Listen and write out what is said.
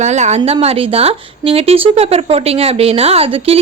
அந்த மாதிரி தான் நீங்கள் டிஷ்யூ பேப்பர் போட்டிங்க அப்படின்னா அது.